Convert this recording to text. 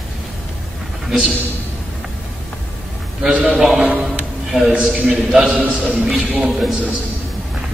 Mr. President Obama has committed dozens of impeachable offenses.